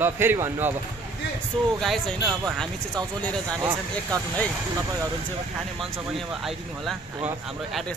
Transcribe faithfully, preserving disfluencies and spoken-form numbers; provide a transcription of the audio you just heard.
ल फेरि भन्नु अब। सो गाइस होइन, अब हामी चाहिँ चाउचाउ लिएर जाँदैछौँ एक कार्टुन है। तपाईँहरू चाहिँ अब खाने मन छ भने अब आइदिनु होला। हाम्रो एड्रेस।